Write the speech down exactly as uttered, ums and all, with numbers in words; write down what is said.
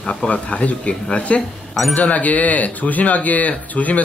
아빠가 다 해줄게. 알았지? 안전하게 조심하게 조심해서.